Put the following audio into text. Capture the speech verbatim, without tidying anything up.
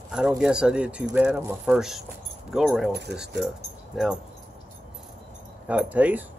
I don't guess I did too bad on my first go around with this stuff. Now, how it tastes?